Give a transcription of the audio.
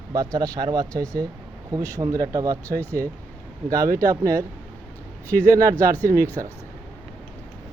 বাচ্চাটা ষাঁড় বাচ্চা হয়েছে, খুবই সুন্দর একটা বাচ্চা হয়েছে। গাভীটা আপনার ফিজেন আর জার্সির মিক্সার আছে।